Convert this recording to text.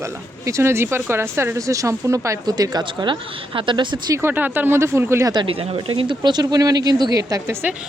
গলা, পিছনে জিপার করা আছে। আর এটা হচ্ছে সম্পূর্ণ পাইপ পুঁতির কাজ করা। হাতাটা হচ্ছে থ্রি কোয়ার্টার হাতার মধ্যে ফুলকলি হাতার ডিজাইন হবে। এটা কিন্তু প্রচুর পরিমাণে কিন্তু ঘের থাকতেছে।